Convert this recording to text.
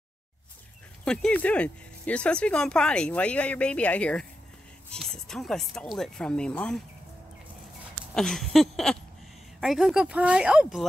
What are you doing? You're supposed to be going potty. Why you got your baby out here? She says, Tonka stole it from me, Mom. Are you going to go potty? Oh, bless.